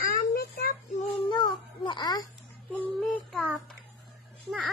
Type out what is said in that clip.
Makeup nino na makeup na.